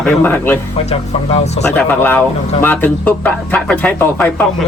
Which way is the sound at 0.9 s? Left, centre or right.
Left.